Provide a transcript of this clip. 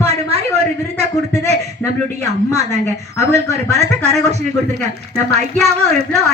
மாதிரி ஒரு விருந்தை கொடுத்தது நம்மளுடைய அம்மா தாங்க. அவங்களுக்கு ஒரு பலத்த கரகோஷனை கொடுத்துருக்காங்க. நம்ம ஐயாவும் எவ்வளவு.